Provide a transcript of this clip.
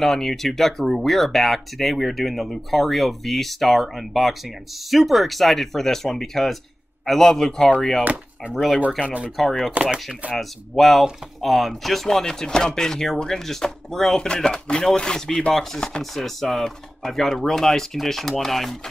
On YouTube, Duckaroo, we are back. Today we are doing the Lucario VSTAR unboxing. I'm super excited for this one because I love Lucario. I'm really working on a Lucario collection as well. Just wanted to jump in here. We're gonna open it up. We know what these V-boxes consist of. I've got a real nice condition one I'm